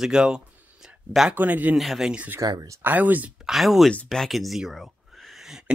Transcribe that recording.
Ago, back when I didn't have any subscribers. I was back at zero. And